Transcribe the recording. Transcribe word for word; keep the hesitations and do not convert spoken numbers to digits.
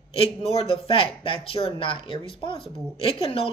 ignore the fact that you're not irresponsible. It can no